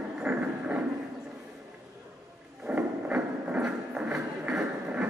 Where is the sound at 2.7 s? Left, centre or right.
Centre.